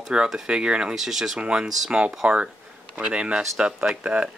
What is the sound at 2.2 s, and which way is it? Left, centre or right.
Speech, right.